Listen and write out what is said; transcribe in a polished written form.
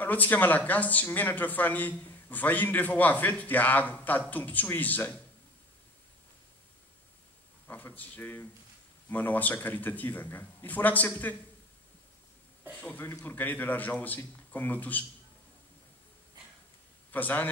Aloha tsika Malagasy tsy menatra fa ny vahiny rehefa ho avy eto dia mitady tombontsoa izy zay. Afa-tsy izay manao asa caritative angaha. Il faut l'accepter. Ils sont venus pour gagner de l'argent aussi, comme nous tous. Fa zany.